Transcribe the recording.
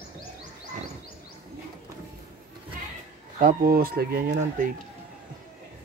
Tapos, lagyan nyo ng tape.